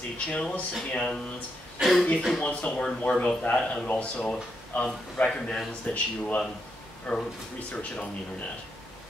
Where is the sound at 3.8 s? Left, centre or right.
Left.